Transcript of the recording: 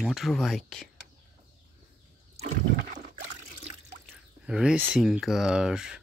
Motorbike, racing car.